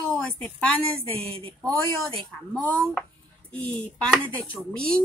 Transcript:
Panes de pollo, de jamón y panes de chomín.